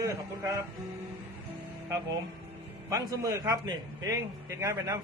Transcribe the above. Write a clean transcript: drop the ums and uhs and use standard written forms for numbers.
อขอบคุณครับ ครับผม ฟังเสมอครับนี่เพลงเหตุงานไปน้ำ